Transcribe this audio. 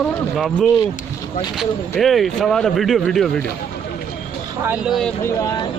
বাবু, এই সবার video video video. Hello everyone.